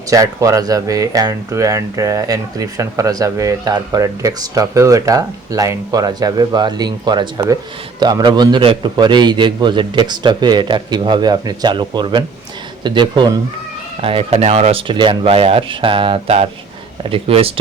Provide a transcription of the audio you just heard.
Chat করা যাবে, and two and encryption করা যাবে, তারপরে ডেস্কটপেও এটা লাইন করা যাবে বা লিঙ্ক করা যাবে। তো আমরা বন্ধুরা একটু পরেই দেখব যে ডেস্কটপে এটা কিভাবে আপনি চালু করবেন। তো দেখুন, এখানে আমার অস্ট্রেলিয়ান বায়ার তার রিকোয়েস্ট।